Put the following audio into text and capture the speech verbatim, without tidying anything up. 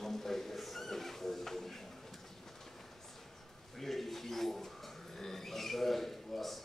Прежде всего, поздравить вас.